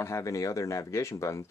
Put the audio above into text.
Don't have any other navigation buttons.